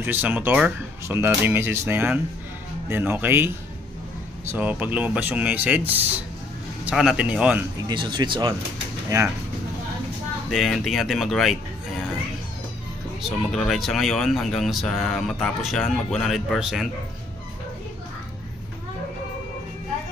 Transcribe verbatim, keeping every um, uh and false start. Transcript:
Switch sa motor. Sundan natin yung message na yan. Then okay. So pag lumabas yung message, tsaka natin i-on. Ignition switch on. Ayan. Then tingnan natin mag-write. Ayan. So magra-write siya ngayon hanggang sa matapos yan, mag one hundred percent.